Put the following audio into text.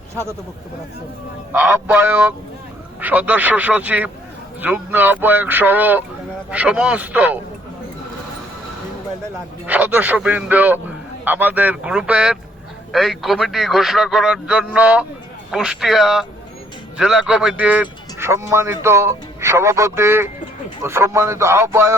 স্বাগত বক্তব্য রাখছেন। আহ্বায়ক, সদস্য সচিব, যুগ্ম আহ্বায়ক সহ সমস্ত সদস্যবৃন্দ আমাদের গ্রুপের এই কমিটি ঘোষণা করার জন্য কুষ্টিয়া জেলা কমিটির সম্মানিত সভাপতি ও সম্মানিত আহ্বায়ক।